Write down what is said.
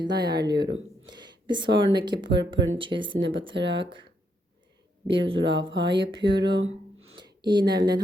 Ayarlıyorum. Bir sonraki pırpırın içerisine batarak bir zürafa yapıyorum. İğnemden.